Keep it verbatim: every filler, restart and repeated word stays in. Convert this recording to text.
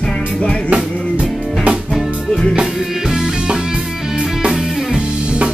Gayrı.